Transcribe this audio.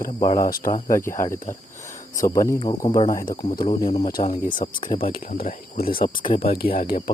ಭಾಳ ಸ್ಟ್ರಾಂಗ್ ಆಗಿ ಹಾಡಿದ್ದಾರೆ. ಸೊ ಬನ್ನಿ ನೋಡ್ಕೊಂಬರೋಣ. ಇದಕ್ಕೂ ಮೊದಲು ನೀವು ನಮ್ಮ ಚಾನಲ್ಗೆ ಸಬ್ಸ್ಕ್ರೈಬ್ ಆಗಿಲ್ಲ ಅಂದರೆ ಕೂಡಲೇ ಸಬ್ಸ್ಕ್ರೈಬ್ ಆಗಿ, ಹಾಗೆ.